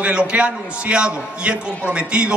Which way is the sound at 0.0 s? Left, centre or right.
Right.